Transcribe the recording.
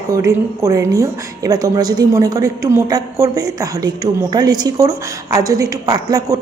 According করে নিও। এবার তোমরা যদি মনে করো একটু মোটা করবে তাহলে একটু মোটা লেচি করো, আর যদি একটু পাতলা।